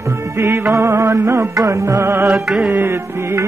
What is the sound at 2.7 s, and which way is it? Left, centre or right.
Music, right.